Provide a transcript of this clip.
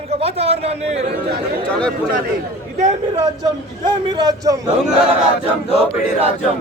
వాతావరణాన్ని. ఇదే మీ రాజ్యం, ఇదే మీ రాజ్యం. దొంగల రాజ్యం, దోపిడీ రాజ్యం.